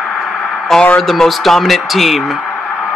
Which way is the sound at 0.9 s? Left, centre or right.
Centre.